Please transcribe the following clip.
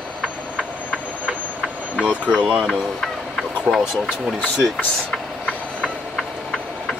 North Carolina across on 26.